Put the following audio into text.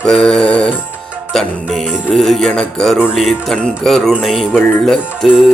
தண்ணீரு எனக்கருளி தன் கருணை வெள்ளத்து.